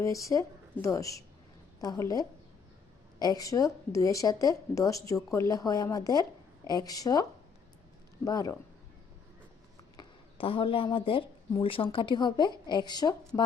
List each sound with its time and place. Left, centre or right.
0.0 s a woman's voice: centre
10.0 s speech: left